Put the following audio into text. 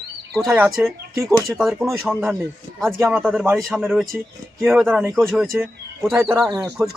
কোথায় আছে, কি করছে, তাদের কোনো সন্ধান নেই। আজকে আমরা তাদের বাড়ির সামনে রয়েছি। কীভাবে তারা নিখোঁজ হয়েছে, কোথায় তারা খোঁজ।